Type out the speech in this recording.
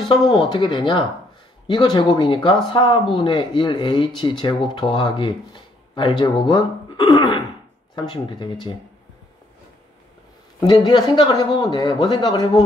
써보면 어떻게 되냐? 이거 제곱이니까 4분의 1 h 제곱 더하기 r 제곱은 36이 되겠지. 이제 네가 생각을 해보면 돼. 뭐 생각을 해보면